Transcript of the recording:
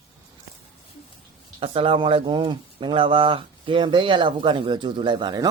အစလာမအလိုင်ကွမ်မင်္ဂလာပါ။ KM ဘေးရလာဖုကနေပြီးတော့ကြိုဆိုလိုက်ပါတယ်နော်။